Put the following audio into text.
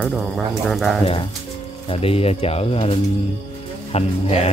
Đoàn ba cho người ta. Dạ. Là đi chở hành.